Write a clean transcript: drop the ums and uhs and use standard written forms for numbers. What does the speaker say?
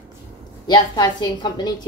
Yes, by same company.